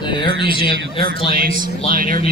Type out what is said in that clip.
The Air Museum airplanes, Lyon Air